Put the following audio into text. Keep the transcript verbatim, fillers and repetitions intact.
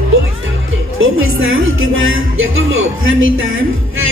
bốn mươi sáu chị. bốn mươi sáu kia qua. Dạ có một. hai mươi tám.